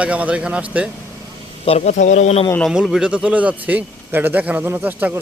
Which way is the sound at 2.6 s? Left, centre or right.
Centre.